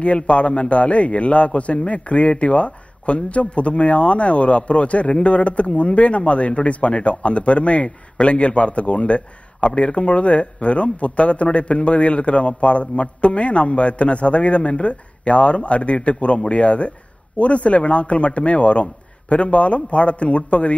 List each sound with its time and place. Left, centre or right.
0.0 s a man's voice: left